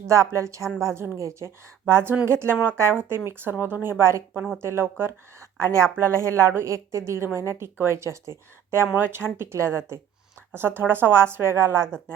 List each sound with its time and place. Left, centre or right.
0.1 s a woman's voice: right